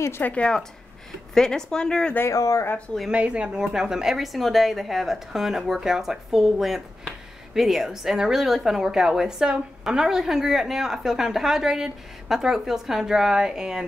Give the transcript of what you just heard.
You check out Fitness Blender. They are absolutely amazing. I've been working out with them every single day. They have a ton of workouts, like full length videos, and they're really, really fun to work out with. So I'm not really hungry right now. I feel kind of dehydrated. My throat feels kind of dry, and